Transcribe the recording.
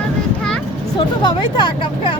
ছোট ভাবেই থাক। আমাকে।